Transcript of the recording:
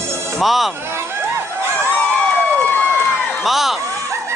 Mom. Mom.